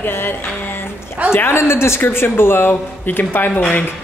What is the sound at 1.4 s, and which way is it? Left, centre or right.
A woman's voice, left.